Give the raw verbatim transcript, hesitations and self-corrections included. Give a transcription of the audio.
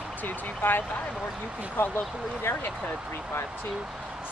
two two five five, or you can call locally at area code three five two,